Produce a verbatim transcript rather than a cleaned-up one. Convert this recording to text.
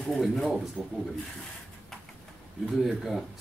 Генерала безтолкове рішення. Людина, яка